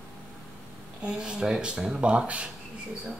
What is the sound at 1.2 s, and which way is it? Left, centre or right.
Speech, centre.